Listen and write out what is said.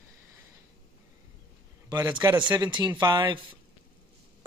But it's got a 17.5.